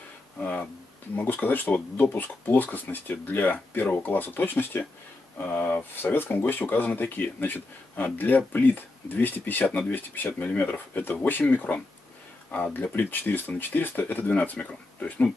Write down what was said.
Могу сказать, что вот допуск плоскостности для первого класса точности в советском ГОСТе указаны такие. Значит, для плит 250 на 250 мм это 8 микрон, а для плит 400 на 400 это 12 микрон. То есть, ну,